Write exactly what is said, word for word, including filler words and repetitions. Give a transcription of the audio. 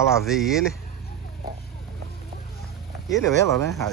Lavei ele. Ele ou ela, né?